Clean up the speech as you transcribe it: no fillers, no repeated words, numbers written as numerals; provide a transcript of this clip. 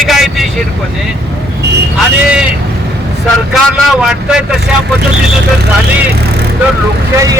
बेकायदेशीरपणे आणि सरकारला वाटतंय तशा पद्धतीने जर झाली तर लोकशाही.